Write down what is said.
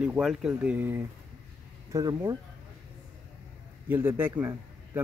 Igual que el de Feathermore y el de Beckman.